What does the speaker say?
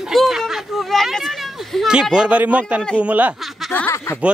कि भोर्बारी मोक्तान कुमुला?